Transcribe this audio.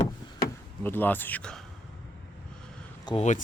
Будь ласочка. Кого